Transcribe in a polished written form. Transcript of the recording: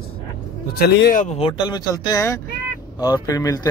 तो चलिए अब होटल में चलते हैं और फिर मिलते हैं।